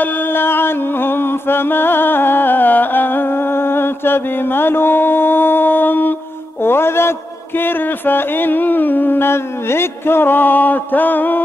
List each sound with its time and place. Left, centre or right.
0.0 s music: left
6.6 s a man's voice: left